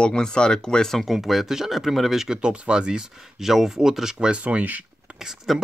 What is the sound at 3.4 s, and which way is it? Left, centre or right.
Speech, centre.